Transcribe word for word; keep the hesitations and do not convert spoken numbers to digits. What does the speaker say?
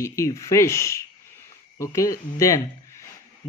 E, fish. Okay, then.